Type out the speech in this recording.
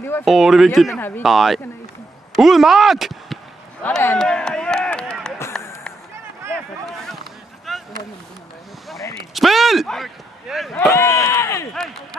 Åh, det er vigtigt. Nej. Ud, Mark! Sådan. Spil!